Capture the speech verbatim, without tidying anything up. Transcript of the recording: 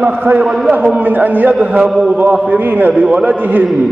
خيرا لهم من أن يذهبوا ظافرين بولدهم.